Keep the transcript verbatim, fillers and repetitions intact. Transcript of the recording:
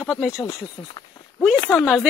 Kapatmaya çalışıyorsunuz. Bu insanlar